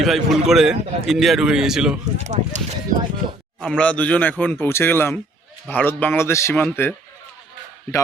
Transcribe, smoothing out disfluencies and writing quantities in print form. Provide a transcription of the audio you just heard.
ভাই ভুল করে ইন্ডিয়া ঢুকে গিয়েছিল। আমরা দুজন এখন পৌঁছে গেলাম ভারত বাংলাদেশ সীমান্তে।